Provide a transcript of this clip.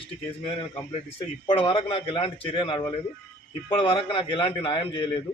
Case మీద నేను complaint ఇస్తే ఇప్పటి వరకు నాకు ఎలాంటి చర్య నడవలేదు. ఇప్పటి వరకు నాకు ఎలాంటి న్యాయం చేయలేదు.